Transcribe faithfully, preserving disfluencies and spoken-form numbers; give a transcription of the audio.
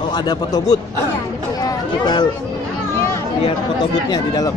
Oh, ada photobooth. Kita lihat photoboothnya di dalam.